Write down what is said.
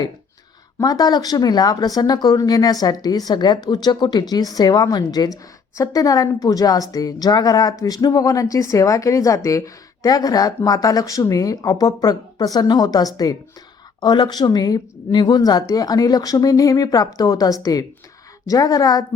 माता लक्ष्मीला प्रसन्न करून घेण्यासाठी सगळ्यात उच्च कोटीची सेवा म्हणजेच सत्यनारायण पूजा असते. ज्या घरात विष्णू भगवानांची सेवा केली जाते त्या घरात माता लक्ष्मी आपोआप प्रसन्न होत असते. अलक्ष्मी निघून जाते आणि लक्ष्मी नेहमी प्राप्त होत असते. ज्या घरात